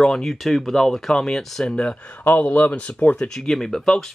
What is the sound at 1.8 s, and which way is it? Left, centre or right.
Speech, centre.